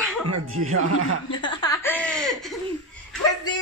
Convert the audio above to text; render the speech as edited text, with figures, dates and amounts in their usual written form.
Oddio. Pues sí.